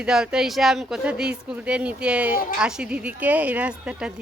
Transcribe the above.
দল তো এসে আমি কোথা দিয়ে স্কুল দিয়ে নিতে আসি দিদিকে, এই রাস্তাটা দিয়ে।